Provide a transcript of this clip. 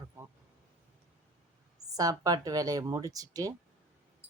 இருக்கும். சாப்பாட்டு வேலையை முடிச்சுட்டு.